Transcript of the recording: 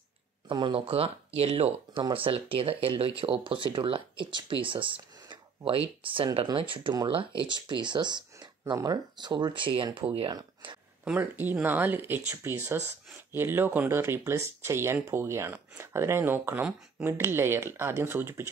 നമ്മൾ നോക്കുക, യെല്ലോ നമ്മൾ സെലക്ട് ചെയ്ത യെല്ലോയ്ക്ക് ഓപ്പോസിറ്റുള്ള H pieces, white സെൻറ്ററിന് ചുറ്റുമുള്ള എച്ച് പീസസ് നമ്മൾ സോൾവ് ചെയ്യാൻ പോവുകയാണ്. നമ്മൾ ഈ 4 H pieces yellow കൊണ്ട് റീപ്ലേസ് ചെയ്യാൻ പോവുകയാണ്. അതിനായി നോക്കണം, മിഡിൽ ലെയറിൽ ആദ്യം സൂചിപ്പിച്ചു.